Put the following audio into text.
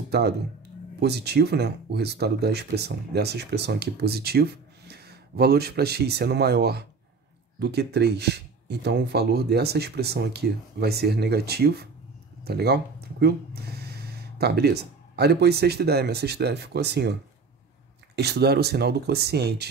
Resultado positivo, né? O resultado da expressão, dessa expressão aqui positivo. Valores para x sendo maior do que 3, então o valor dessa expressão aqui vai ser negativo, tá legal? Tranquilo? Tá, beleza. Aí depois, sexta ideia. Minha sexta ideia ficou assim, ó. Estudar o sinal do quociente.